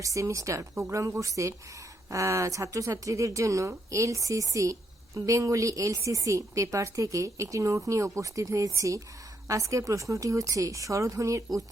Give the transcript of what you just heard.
Semester programme কোর্সের ছাত্রছাত্রীদের জন্য LCC Bengali LCC paper থেকে একটি নোট নিয়ে উপস্থিত হয়েছি। আজকের প্রশ্নটি হচ্ছে স্বরধ্বনির।